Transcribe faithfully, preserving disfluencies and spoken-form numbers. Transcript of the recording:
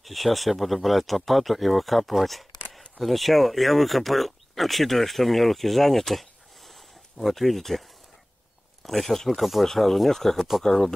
Сейчас я буду брать лопату и выкапывать. Сначала я выкопаю, учитывая, что у меня руки заняты. Вот видите. Я сейчас выкопаю сразу несколько, покажу.